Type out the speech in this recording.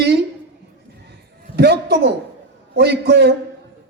বৃহত্তম ঐক্য।